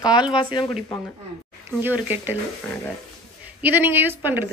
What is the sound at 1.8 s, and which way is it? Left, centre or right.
Speech, centre.